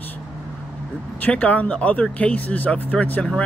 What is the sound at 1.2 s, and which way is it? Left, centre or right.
Speech, centre.